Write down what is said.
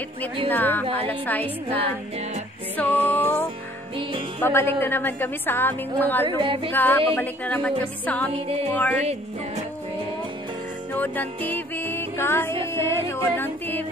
Ngit na, alas 6 na. So, babalik na naman kami sa aming mga lungga. Babalik na naman kami sa aming kwarto. Nood ng TV, kain, nood ng TV.